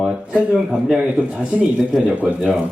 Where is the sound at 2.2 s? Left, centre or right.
Centre.